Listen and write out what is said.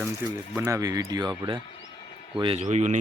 એમ થયું કે બનાવી વીડિયો આપણે, કોઈએ જોયું નહીં.